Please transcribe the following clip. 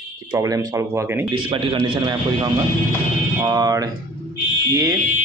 कि problem solve हुआ कि नहीं। डिस्क पैड की कंडीशन मैं आपको दिखाऊंगा। और ये